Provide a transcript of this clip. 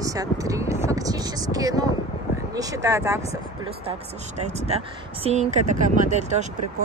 53 фактически, ну, не считая таксов, плюс таксы считайте, да. Синенькая такая модель тоже прикольная.